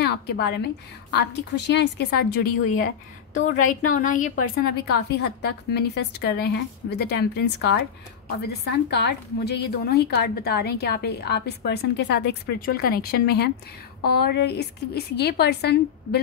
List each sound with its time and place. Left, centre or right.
0.0 s a woman's voice: left
8.9 s a woman's voice: left